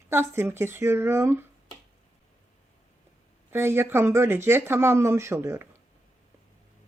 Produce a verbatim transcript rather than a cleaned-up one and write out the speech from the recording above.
Lastiğimi kesiyorum. Ve yakamı böylece tamamlamış oluyorum.